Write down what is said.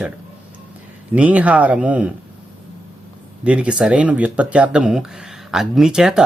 నీహారము, దీనికి సరైన వ్యుత్పత్త్యార్థము అగ్నిచేత.